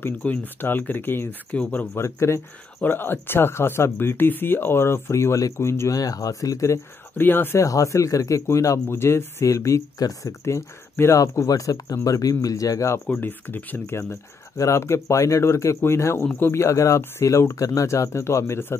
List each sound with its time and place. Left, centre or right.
0.0 s speech: left
2.0 s speech: left
2.8 s speech: left
5.9 s speech: left
7.2 s speech: left
7.6 s speech: left
9.9 s speech: left
10.4 s speech: left
11.1 s speech: left
13.1 s speech: left
14.6 s speech: left